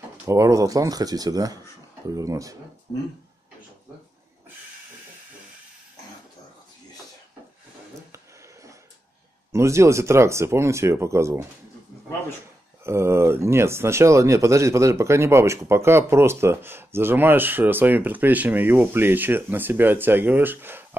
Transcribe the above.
Поворот атлант хотите, да? Повернуть. Ну, сделайте тракции, помните, я показывал? Бабочку? Нет, сначала, нет, подожди, подожди, пока не бабочку, пока просто зажимаешь своими предплечьями его плечи, на себя оттягиваешь.